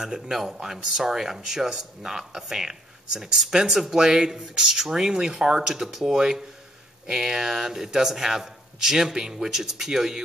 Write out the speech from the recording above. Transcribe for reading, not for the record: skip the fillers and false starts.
no, I'm sorry, I'm just not a fan. It's an expensive blade, extremely hard to deploy, and it doesn't have jimping, which its POU